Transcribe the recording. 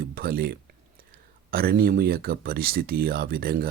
భలే. అరణ్యము యొక్క పరిస్థితి ఆ విధంగా.